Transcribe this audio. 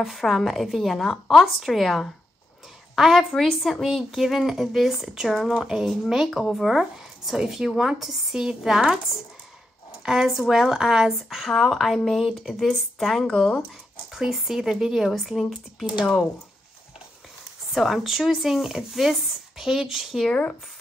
From Vienna, Austria. I have recently given this journal a makeover, so if you want to see that, as well as how I made this dangle, please see the videos linked below. So I'm choosing this page here.